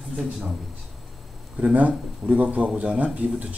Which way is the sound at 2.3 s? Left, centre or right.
Right.